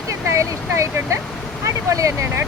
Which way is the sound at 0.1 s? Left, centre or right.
Right.